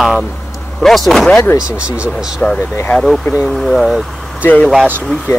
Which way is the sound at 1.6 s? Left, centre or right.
Centre.